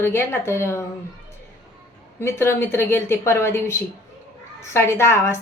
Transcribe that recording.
गेला तर मित्र मित्र गेलते परवा दिवशी 10:30 वाजता.